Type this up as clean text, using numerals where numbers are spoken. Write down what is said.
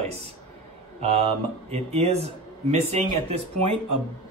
It is missing at this point a